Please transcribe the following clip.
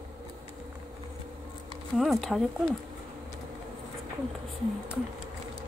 아, 다 됐구나. 조금 켰으니까.